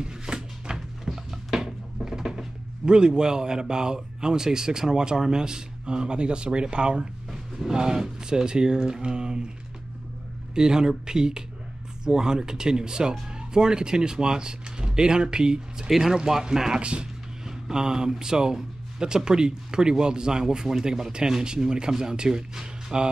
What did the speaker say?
Really well at about, I would say 600 watts RMS. I think that's the rated power. It says here 800 peak, 400 continuous. So 400 continuous watts, 800 peak, 800 watt max. So that's a pretty well designed woofer when you think about a 10-inch and when it comes down to it.